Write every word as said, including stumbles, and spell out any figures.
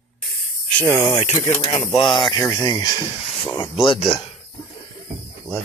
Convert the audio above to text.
So I took it around the block. Everything's bled the bled.